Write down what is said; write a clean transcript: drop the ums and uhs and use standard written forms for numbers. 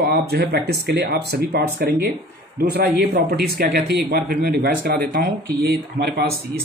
आप जो है प्रैक्टिस के लिए आप सभी पार्ट्स करेंगे। दूसरा ये प्रॉपर्टीज क्या क्या थी एक बार फिर मैं रिवाइज करा देता हूँ कि ये हमारे पास इस।